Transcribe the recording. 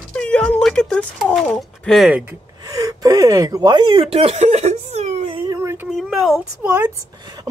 Yeah, look at this haul. Pig. Pig, why are you doing this to me? You're making me melt. What?